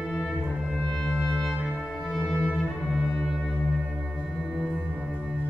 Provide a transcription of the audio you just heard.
(no speech)